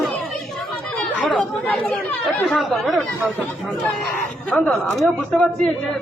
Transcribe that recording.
Madam, একটু শান্ত হন, madam, একটু শান্ত হন, শান্ত হন, শান্ত হন। আমিও বুঝতে পারছি যে।